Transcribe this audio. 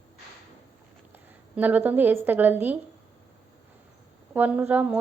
41 ಎಸೆತಗಳಲ್ಲಿ 130.